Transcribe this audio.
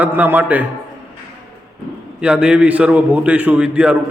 આરાધના માટે યા દેવી સર્વભૂતેષુ વિદ્યારૂપે.